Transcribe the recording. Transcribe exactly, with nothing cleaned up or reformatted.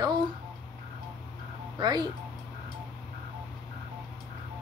No? Right?